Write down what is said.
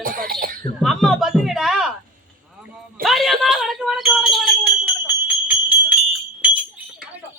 அம்மா பத்தினிடா. அம்மா வணக்கம் வணக்கம் வணக்கம் வணக்கம் வணக்கம் வணக்கம்.